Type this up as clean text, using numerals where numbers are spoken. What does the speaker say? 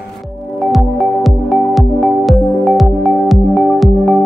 (no speech)